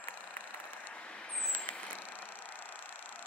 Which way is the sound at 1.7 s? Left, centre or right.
Left.